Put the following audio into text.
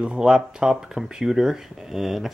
Laptop computer, and